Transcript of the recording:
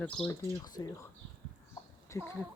Qoydu yoxsa yox. Tökülüb.